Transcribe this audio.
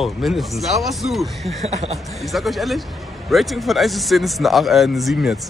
Mindestens. Was laberst du? Ich sag euch ehrlich, Rating von 1 bis 10 ist eine 7 jetzt.